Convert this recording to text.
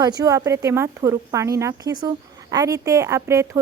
હજુ આપણે તેમાં થોડુંક પાણી નાખીશું. આ રીતે આપણે.